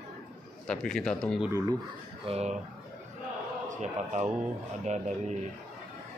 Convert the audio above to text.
Tapi kita tunggu dulu, siapa tahu ada dari.